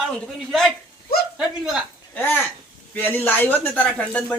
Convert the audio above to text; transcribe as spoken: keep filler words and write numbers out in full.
ઊંધું કઈ નહીં હેડ હેડ પીન બગા. હે, પેલી લાઈ હોત ને તારા ઠંડન.